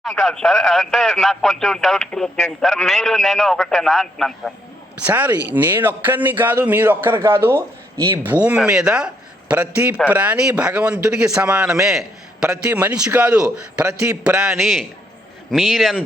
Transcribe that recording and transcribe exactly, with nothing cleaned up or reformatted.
కాదు సార్, అంటే నాకు కొంచెం డౌట్ క్లియర్ చేయండి సార్. మీరు నేను ఒకటేనా అంటున్నాను సార్. సార్, నేనొక్కరిని కాదు, మీరొక్కరు కాదు, ఈ భూమి మీద ప్రతి ప్రాణి భగవంతుడికి సమానమే. ప్రతి మనిషి కాదు, ప్రతి ప్రాణి. మీరెంత.